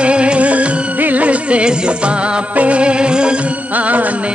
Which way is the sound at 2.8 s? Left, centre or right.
Right.